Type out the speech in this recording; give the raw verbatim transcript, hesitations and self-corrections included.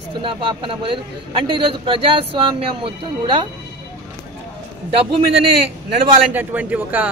పాపన పోలేదు. అంటే ఈరోజు ప్రజాస్వామ్యం మొత్తం కూడా డబ్బు మీదనే నడవాలంటటువంటి ఒక.